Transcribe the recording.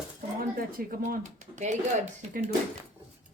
Come on, Prachi, come on. Very good. You can do it.